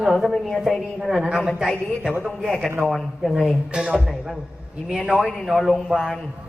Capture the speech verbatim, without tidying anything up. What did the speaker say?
เหรอทำไมเมียใจดีขนาดนั้น เอามันใจดีแต่ว่าต้องแยกกันนอน ยังไงใครนอนไหนบ้าง อีเมียน้อยนี่นอนโรงพยาบาล